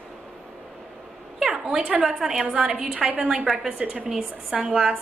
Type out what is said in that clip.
Yeah, only 10 bucks on Amazon. If you type in like Breakfast at Tiffany's sunglasses,